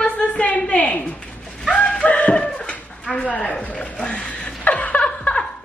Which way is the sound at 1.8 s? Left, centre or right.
Left.